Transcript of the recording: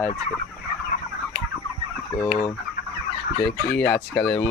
আছে। তো দেখি আজকালের।